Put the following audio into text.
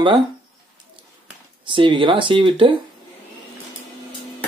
நம்ம சீவிக்கலாம். சீவிட்டு.